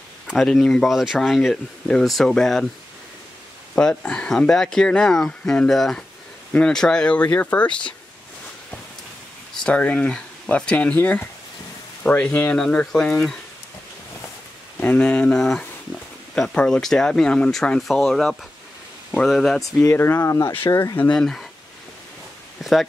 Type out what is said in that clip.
I didn't even bother trying it. It was so bad. But I'm back here now, and I'm gonna try it over here first. Starting left hand here, right hand undercling, and then that part looks dabby, and I'm gonna try and follow it up. Whether that's V8 or not, I'm not sure. And then if that